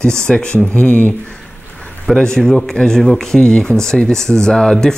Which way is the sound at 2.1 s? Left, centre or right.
Centre.